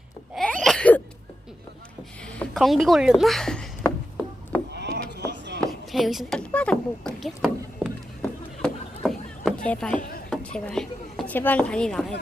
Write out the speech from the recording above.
감기 걸렸나? 제가 여기서 딱바닥 보고 갈게요. 제발, 제발, 제발 단이 나와야 돼.